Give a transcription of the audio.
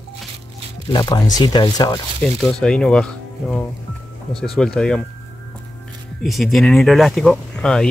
La pancita del sábalo. Entonces ahí no baja, no se suelta, digamos. Y si tienen hilo elástico, ahí.